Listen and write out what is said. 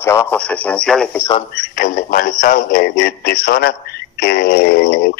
Trabajos esenciales que son el desmalezado de zonas que